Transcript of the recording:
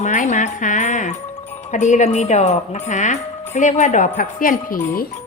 ไม้มาค่ะ พอดีเรามีดอกนะคะเขาเรียกว่าดอกผักเสี้ยนผี